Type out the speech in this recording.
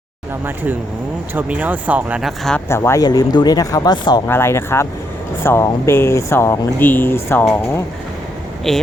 เรามาถึง Terminal 2 แล้วนะครับ แต่ว่าอย่าลืมดูด้วยนะครับว่า 2 อะไรนะครับ 2B 2D 2 F.